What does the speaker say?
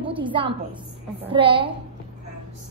Put examples. Okay. Pre.